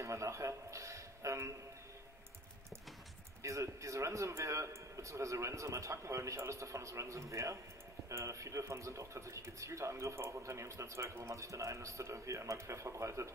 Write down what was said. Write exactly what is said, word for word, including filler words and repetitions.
Wir nachher. Ähm, diese, diese Ransomware beziehungsweise Ransom-Attacken, weil nicht alles davon ist Ransomware, äh, viele davon sind auch tatsächlich gezielte Angriffe auf Unternehmensnetzwerke, wo man sich dann einnistet, irgendwie einmal quer verbreitet.